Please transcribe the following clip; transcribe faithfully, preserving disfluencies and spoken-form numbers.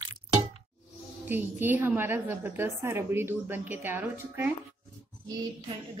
तो ये हमारा ज़बरदस्त सा रबड़ी दूध बनके तैयार हो चुका है। ये ठंड।